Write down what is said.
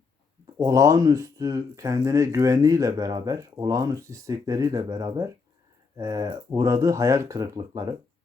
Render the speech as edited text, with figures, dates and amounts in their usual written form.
Olağanüstü kendine güveniyle beraber, olağanüstü istekleriyle beraber uğradığı hayal kırıklıkları.